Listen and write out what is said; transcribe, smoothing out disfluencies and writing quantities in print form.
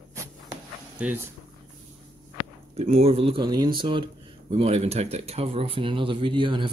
There's a bit more of a look on the inside. We might even take that cover off in another video and have